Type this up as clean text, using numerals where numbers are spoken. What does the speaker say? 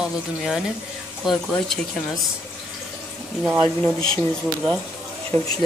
Bağladım yani. Kolay kolay çekemez. Yine albino dişimiz burada. Çöpçüler.